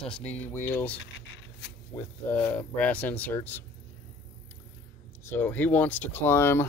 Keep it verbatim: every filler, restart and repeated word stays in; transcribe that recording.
S D wheels with uh, brass inserts. So he wants to climb.